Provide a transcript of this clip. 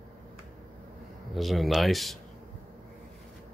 Isn't it nice?